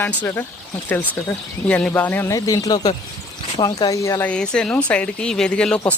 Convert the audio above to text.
Plants కదా, మీకు తెలుసు కదా, ఇవన్నీ బాగానే ఉన్నాయి. దీంట్లో ఒక వంకాయ అలా వేసాను సైడ్కి, వెదిగేలోపు.